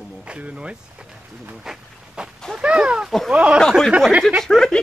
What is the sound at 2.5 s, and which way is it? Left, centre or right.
Speech, centre.